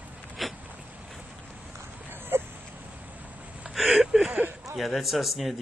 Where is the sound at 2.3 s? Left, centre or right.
Right.